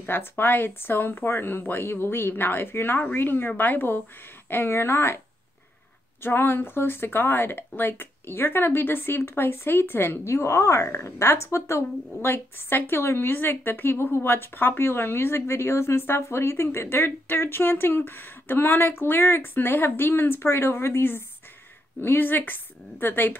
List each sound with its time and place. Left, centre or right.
0.0 s speech: left
6.2 s a woman's voice: left